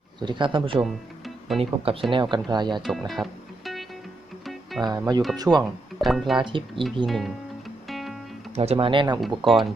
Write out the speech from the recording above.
สวัสดีครับท่านผู้ชม วันนี้พบกับ channel กันพลายาจกนะครับ มาอยู่กับช่วงกันพลาทิป EP 1 เราจะมาแนะนำอุปกรณ์